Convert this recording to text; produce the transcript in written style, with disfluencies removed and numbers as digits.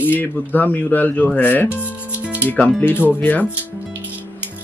ये बुद्धा म्यूरल जो है ये कंप्लीट हो गया।